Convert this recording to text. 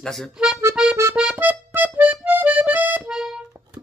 That's it.